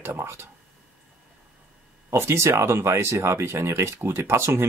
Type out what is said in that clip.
Weitermacht. Auf diese Art und Weise habe ich eine recht gute Passung.